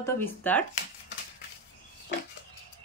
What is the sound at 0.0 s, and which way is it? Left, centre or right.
Speech, centre.